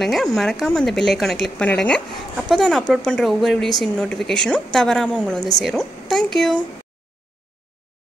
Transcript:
மறக்காமல் அந்த பெல் ஐக்கானை கிளிக் பண்ணிடுங்க. அப்போ தான் நான் அப்லோட் பண்ணுற ஒவ்வொரு வீடியோஸின் நோட்டிஃபிகேஷனும் தவறாமல் உங்களை வந்து சேரும். Thank you.